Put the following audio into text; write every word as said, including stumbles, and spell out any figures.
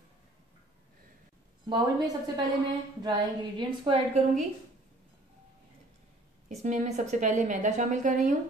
Bowl में सबसे पहले मैं ड्राई इंग्रेडिएंट्स को ऐड करूंगी। इसमें मैं सबसे पहले मैदा शामिल कर रही हूँ।